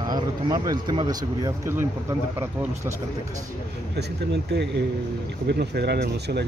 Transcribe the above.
A retomar el tema de seguridad, que es lo importante para todos los tlaxcaltecas. Recientemente el gobierno federal anunció la